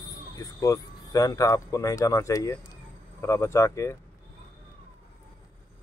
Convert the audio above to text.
इसको सेंट आपको नहीं जाना चाहिए, थोड़ा बचा के।